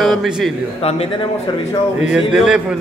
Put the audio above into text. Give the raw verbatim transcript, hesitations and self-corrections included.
A domicilio. También tenemos servicio a domicilio. ¿Y el teléfono?